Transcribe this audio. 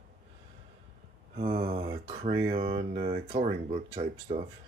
crayon coloring book type stuff.